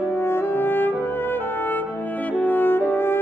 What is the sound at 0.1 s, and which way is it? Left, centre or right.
Brass instrument, left.